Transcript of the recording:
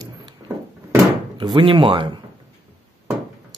Вынимаем.